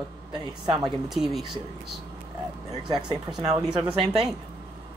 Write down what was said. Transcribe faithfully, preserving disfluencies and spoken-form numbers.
They sound like in the T V series. Uh, their exact same personalities are the same thing.